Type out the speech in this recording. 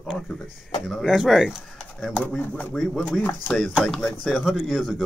Archivist, you know. That's right. And what we say is like say 100 years ago.